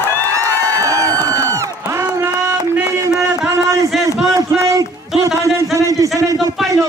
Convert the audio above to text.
हाम्रो mini marathon RSS sports week 2077 को पहिलो।